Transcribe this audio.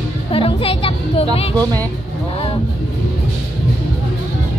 Barongsai Cap Gomeh. Cap Gomeh. Oh.